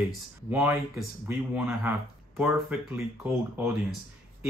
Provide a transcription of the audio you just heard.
Why? Because we want to have perfectly cold audience.